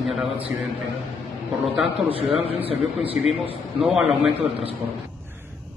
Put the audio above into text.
Señalado accidente. Por lo tanto, los ciudadanos de un servidor coincidimos no al aumento del transporte.